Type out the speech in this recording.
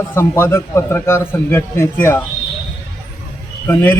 संपादक पत्रकार संघटनेच्या कनेरी.